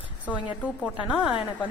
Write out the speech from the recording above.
So இங்கே 2 போட்டேன்னா எனக்கு வந்து.